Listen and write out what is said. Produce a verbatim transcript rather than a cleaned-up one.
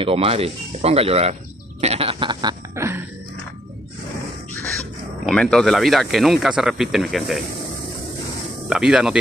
Comadre, se ponga a llorar. Momentos de la vida que nunca se repiten, mi gente. La vida no tiene.